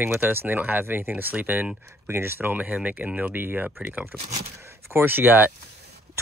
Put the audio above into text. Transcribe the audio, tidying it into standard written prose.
With us and they don't have anything to sleep in, we can just throw them a hammock and they'll be pretty comfortable. Of course, you got